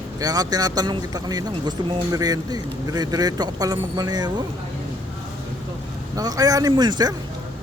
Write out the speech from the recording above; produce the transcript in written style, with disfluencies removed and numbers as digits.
Kaya nga tinatanong kita kanina kung gusto mo merienda eh. Dire-diretso ka pala magmaneho. Nakakayanin mo yun, sir?